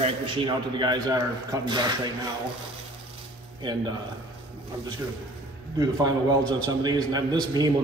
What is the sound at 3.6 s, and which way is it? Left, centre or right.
Speech, centre.